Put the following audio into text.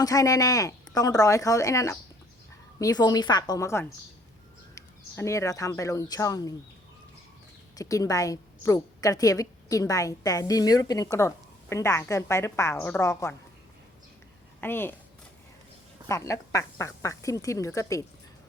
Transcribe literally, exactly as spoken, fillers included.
ใช่แน่ ๆ ต้องรอให้เขาไอ้นั่น มีฟงมีฝักออกมาก่อน อันนี้เราทำไปลงอีกช่องหนึ่ง จะกินใบปลูกกระเทียมไว้กินใบ แต่ดินไม่รู้เป็นกรดเป็นด่างเกินไปหรือเปล่ารอก่อน อันนี้ ตัดแล้วก็ปักปักปักทิ่มทิ่มเดี๋ยวก็ติด